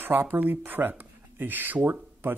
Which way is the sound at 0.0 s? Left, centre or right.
Right.